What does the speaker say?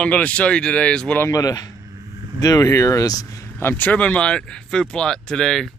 I'm going to show you today is what I'm going to do here is I'm trimming my food plot today.